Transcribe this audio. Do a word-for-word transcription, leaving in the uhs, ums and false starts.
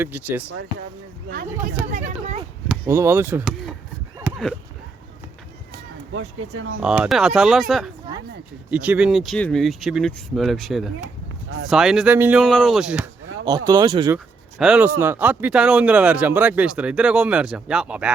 Gideceğiz. Barış abimiz Abi kaç abonem var? Oğlum alın şunu. Boş geçen olmaz. Aa, atarlarsa Yani çocuk. iki bin iki yüz mü iki bin üç yüz mü öyle bir şeydi. Sayenizde milyonlara ulaşacağız. Attı lan çocuk. Helal olsun lan. At bir tane on lira vereceğim. Bırak beş lirayı. Direkt on vereceğim. Yapma be.